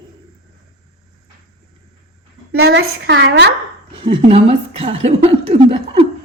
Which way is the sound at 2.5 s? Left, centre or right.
Right.